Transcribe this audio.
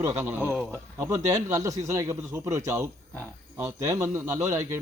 വെക്കാൻ തുടങ്ങുന്നത്. അപ്പം തേൻ നല്ല സീസണായി കഴിയുമ്പോൾ സൂപ്പർ വെച്ചാവും. തേൻ വന്ന് നല്ലപോലെ ആയി.